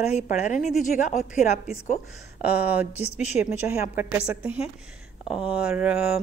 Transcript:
ही पड़ा रहने दीजिएगा और फिर आप इसको जिस भी शेप में चाहे आप कट कर सकते हैं। और।